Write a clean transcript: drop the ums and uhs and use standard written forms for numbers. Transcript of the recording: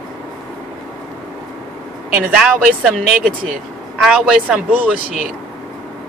And it's always some negative, always some bullshit.